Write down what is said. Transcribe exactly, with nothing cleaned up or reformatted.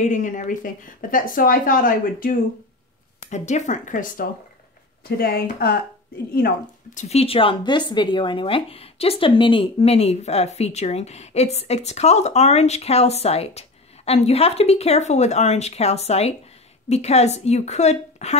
And everything. But that, so I thought I would do a different crystal today, uh, you know, to feature on this video anyway, just a mini, mini uh, featuring. It's, it's called orange calcite, and you have to be careful with orange calcite because you could harm